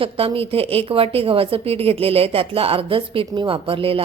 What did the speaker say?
शकता मी इथे एक वाटी गव्हाचं पीठ घेतलेलं आहे, त्यातलं अर्धच पीठ मी वापरलेलं.